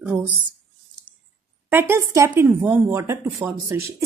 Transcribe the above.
Rose. Petals kept in warm water to form solution.